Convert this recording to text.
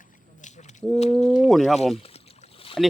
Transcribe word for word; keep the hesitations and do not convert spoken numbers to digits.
โอ้นี่ครับผม อันนี้